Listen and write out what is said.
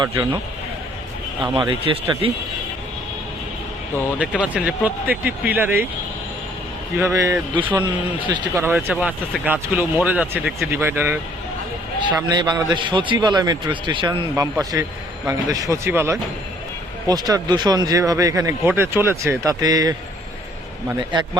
জন্য আমার এই চেষ্টাটি। তো দেখতে পাচ্ছেন যে প্রত্যেকটি পিলারেই কিভাবে দূষণ সৃষ্টি করা হয়েছে এবং আস্তে আস্তে গাছগুলো মরে যাচ্ছে। দেখছি ডিভাইডারের সামনে বাংলাদেশ সচিবালয় মেট্রো স্টেশন, বাম পাশে বাংলাদেশ সচিবালয়। পোস্টার দূষণ যেভাবে এখানে ঘটে চলেছে তাতে মানে এক।